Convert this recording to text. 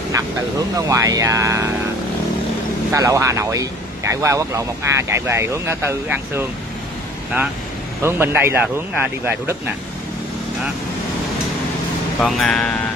Nằm từ hướng ở ngoài xa lộ Hà Nội chạy qua quốc lộ 1A chạy về hướng ngã tư An Sương. Đó. Hướng bên đây là hướng đi về Thủ Đức nè. Đó. Còn.